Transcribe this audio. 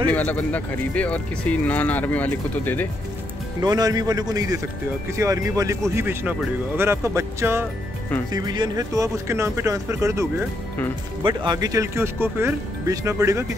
Army वाला बंदा खरीदे और किसी नॉन आर्मी वाले को तो दे दे। नॉन आर्मी वाले को नहीं दे सकते आप, किसी आर्मी वाले को ही बेचना पड़ेगा। अगर आपका बच्चा सिविलियन है तो आप उसके नाम पे ट्रांसफ़र कर दोगे, बट आगे चल के उसको फिर बेचना पड़ेगा।